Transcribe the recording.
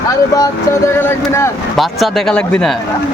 আরে বাচ্চা দেখা লাগবে না। বাচ্চা দেখা লাগবে না।